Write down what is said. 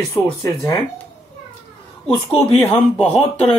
Resources हैं उसको भी हम बहुत तरह।